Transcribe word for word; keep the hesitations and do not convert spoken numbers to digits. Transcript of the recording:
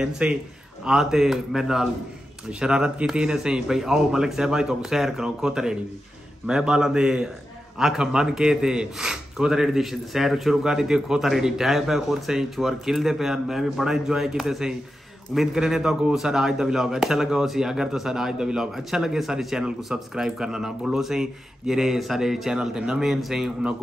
सही आ ते मेरे नाल शरारत की ने सही भाई आओ मलिक साहब आई तो सैर कराओ खोता रेड़ी दी। मैं बालां दे आख मन के ते खोता रेड़ी दी सैर शुरू कर दी। खोता रेड़ी ढाए पे खुद सही छुअर खिलदे पे, मैं भी बड़ा इंजॉय कीते सही। उम्मीद करें तो को साडा आज दा व्लॉग अच्छा लगा होसी। अगर तो साडा आज दा व्लॉग अच्छा लगे साडे चैनल को सब्सक्राइब करना ना भूलो सही। जेह्ड़े साडे चैनल ते नवें सही उन्हां।